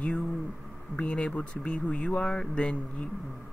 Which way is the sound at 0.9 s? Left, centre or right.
Centre.